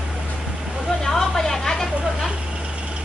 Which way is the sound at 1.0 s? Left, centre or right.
Centre.